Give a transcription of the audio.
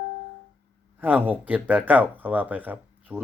5 6 7 8 9เขาว่าไปครับ